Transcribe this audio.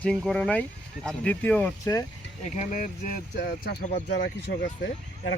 করে নাই। আর দ্বিতীয় হচ্ছে এখানের যে চাষাবাদ যারা কৃষক আছে এরা।